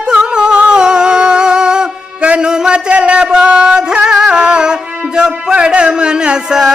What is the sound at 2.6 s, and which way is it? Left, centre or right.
Speech, right.